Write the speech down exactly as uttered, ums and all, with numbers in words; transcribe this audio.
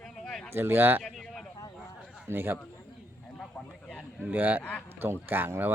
จะเหลือ นี่ครับ เหลือตรงกลางแล้ว